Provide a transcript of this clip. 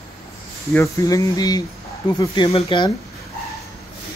We are filling the 250 ml can.